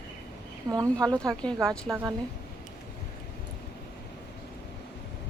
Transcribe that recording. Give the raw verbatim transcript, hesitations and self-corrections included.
মন ভালো থাকে গাছ লাগালে।